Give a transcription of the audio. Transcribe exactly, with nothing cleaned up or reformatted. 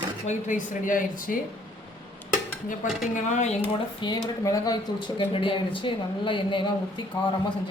White rice ready ஆயிடுச்சு. இங்கே பார்த்தீங்கன்னா எங்களோட ஃபேவரட் மிளகாய் தூள் சிக்கன் ரெடி ஆயிடுச்சு. நல்லா எண்ணெயெல்லாம் ஊற்றி காரமாக செஞ்சு.